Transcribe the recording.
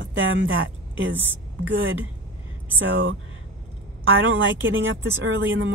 them that is good. So I don't like getting up this early in the morning.